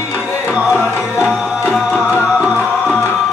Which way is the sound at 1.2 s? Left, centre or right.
Right.